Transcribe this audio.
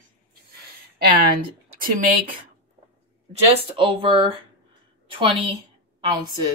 And to make just over 20 ounces.